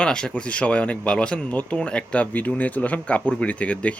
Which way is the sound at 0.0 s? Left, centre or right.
Centre.